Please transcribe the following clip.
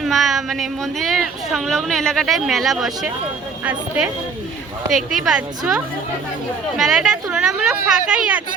মানে মন্দিরের সংলগ্ন এলাকাটায় মেলা বসে আসতে, দেখতেই পাচ্ছ মেলাটা তুলনামূলক ফাঁকাই আছে।